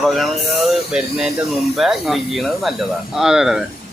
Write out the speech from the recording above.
അപകടങ്ങൾ വരുന്നതിന്റെ മുമ്പേ ഇത് ചെയ്യണത് നല്ലതാണ്. അതെ അതെ അതെ.